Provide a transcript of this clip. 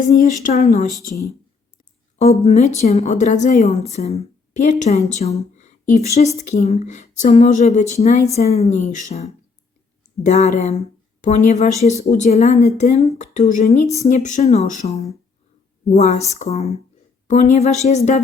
Niezniszczalności, obmyciem odradzającym, pieczęcią i wszystkim, co może być najcenniejsze. Darem, ponieważ jest udzielany tym, którzy nic nie przynoszą. Łaską, ponieważ jest